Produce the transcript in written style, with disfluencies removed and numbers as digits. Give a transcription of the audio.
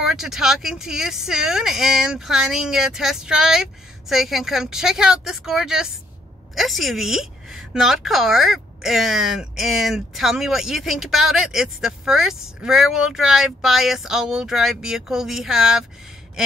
Forward to talking to you soon and planning a test drive so you can come check out this gorgeous SUV, not car, and tell me what you think about it. It's the first rear-wheel drive bias all-wheel drive vehicle we have.